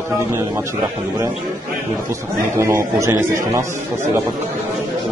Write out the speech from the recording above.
Преди миналия мач играхме добре, не допуснахме нито едно положение срещу нас, а сега пък.